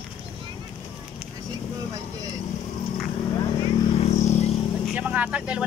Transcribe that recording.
Hindi siya manghatag dahil.